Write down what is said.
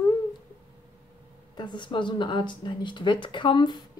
Das ist mal so eine Art, nein, nicht Wettkampf.